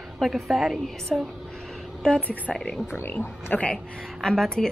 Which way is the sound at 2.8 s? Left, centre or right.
Left.